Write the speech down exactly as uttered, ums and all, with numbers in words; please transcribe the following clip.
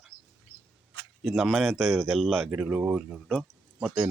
ಇದು ನಮ್ಮನೆ ಅಂತ ಇರೋದು ಎಲ್ಲ ಗಿಡಗಳು ಗಿಡಗಳು ಮತ್ತು.